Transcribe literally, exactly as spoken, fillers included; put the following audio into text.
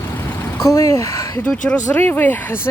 Коли йдуть розриви.